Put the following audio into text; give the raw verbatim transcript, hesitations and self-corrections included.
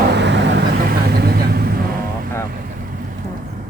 มันต้องผ่านอย่างนี้จ้ะ อ๋อครับ ค่ะ